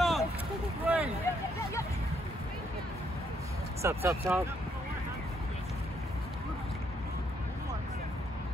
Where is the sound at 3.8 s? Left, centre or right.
Centre.